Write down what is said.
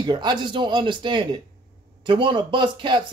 I just don't understand it. To want to bust caps.